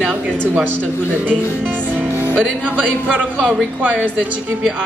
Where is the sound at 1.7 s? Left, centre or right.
Right.